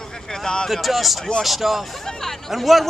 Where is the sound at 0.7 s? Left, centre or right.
Centre.